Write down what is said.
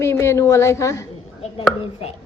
มีเมนูอะไรคะ เด็กกันเดินแส